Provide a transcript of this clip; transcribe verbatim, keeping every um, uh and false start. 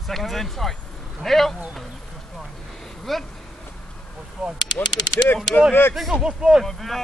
Seconds in. Neil. Good. One to take, Dingle, what's blind?